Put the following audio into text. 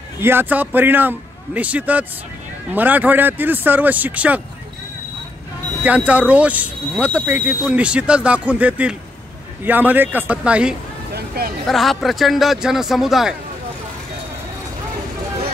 याचा परिणाम निश्चितच मराठवाड्यातील सर्व शिक्षक त्यांचा रोष मतपेटीतून निश्चितच दाखवून देतील, यामध्ये कसत नाही. तर हा प्रचंड जनसमुदाय.